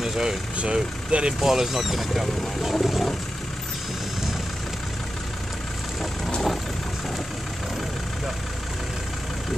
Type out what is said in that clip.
His own, so that Impala is not going to cover much.